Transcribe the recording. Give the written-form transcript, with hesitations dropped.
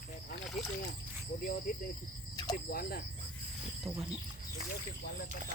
แต่ทำอาทิตย์หนึงอ่ะคนเดียวอาทิตย์หนึง10 วันน่ะ ตัวเนี่ย คนเดียว10 วันเลย.